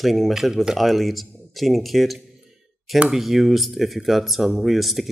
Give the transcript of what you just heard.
Cleaning method with the iLEAD cleaning kit can be used if you got some real sticky